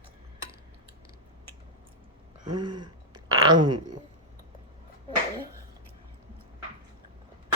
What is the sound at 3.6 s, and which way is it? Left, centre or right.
Speech, right.